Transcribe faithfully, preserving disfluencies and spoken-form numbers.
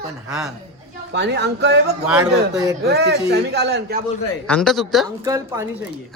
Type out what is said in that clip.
पण हा पाणी अंकल है बघ. वाट बघतोय एक गोष्टीची. समी कालन क्या बोल रहे? अंगठा चुकतं. अंकल, पानी चाहिए.